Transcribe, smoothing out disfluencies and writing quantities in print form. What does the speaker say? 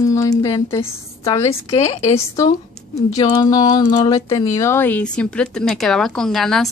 No inventes. ¿Sabes qué? Esto yo no lo he tenido y siempre me quedaba con ganas.